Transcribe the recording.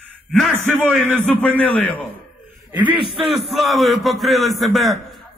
Наші воїни зупинили його і вічною славою покрили себе.